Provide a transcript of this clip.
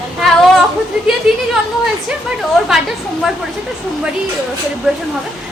হ্যাঁ, ও অক্ষয় তৃতীয়া দিনই জন্ম হয়েছে, বাট ওর বার্থডে সোমবার পড়েছে, তো সোমবারই সেলিব্রেশন হবে।